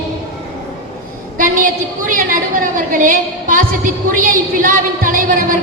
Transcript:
கண்ணியத்திற்குரிய நடுவர் அவர்களே, பாசத்திற்குரிய இவ்விழாவின் தலைவர்.